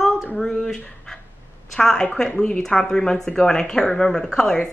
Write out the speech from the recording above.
Rouge. Child, I quit Louis Vuitton 3 months ago and I can't remember the colors.